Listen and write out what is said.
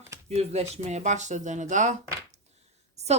yüzleşmeye başladığını da.